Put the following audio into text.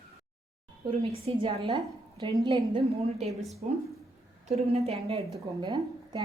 ஒரு மிக்சி ஜாரில் 2லேருந்து 3 table spoon துருவின தேங்காய் எடுத்துக்கோங்க.